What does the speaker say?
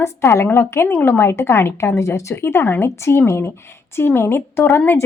സ്ഥലങ്ങളൊക്കെ നിങ്ങളുമായിട്ട് കാണിക്കാമെന്ന് വിചാരിച്ചു. ഇതാണ് ചീമേനി. ചീമേനി തുറന്ന.